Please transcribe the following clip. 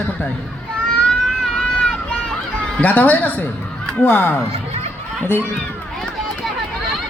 কোনটায় গাঁথা হয়ে গেছে? ওয়াও, এদিক।